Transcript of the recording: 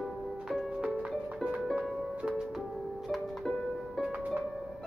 (no speech)